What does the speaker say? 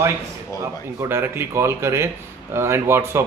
आप इनको directly call करें एंड व्हाट्सअप।